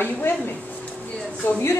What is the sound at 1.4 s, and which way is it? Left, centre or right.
Speech, left.